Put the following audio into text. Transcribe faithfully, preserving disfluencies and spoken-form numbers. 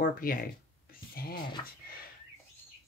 Scorpio. Sag.